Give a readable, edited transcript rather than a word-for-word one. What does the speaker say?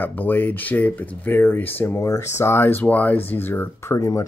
That blade shape, it's very similar. Size-wise, these are pretty much